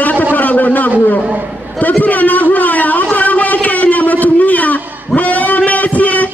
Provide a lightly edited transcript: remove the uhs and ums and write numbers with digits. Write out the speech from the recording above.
Tũkoragwo naguo, tũtirĩ na guoya. Okorwo gwĩ Kenya mũtumia wĩyũmĩtie.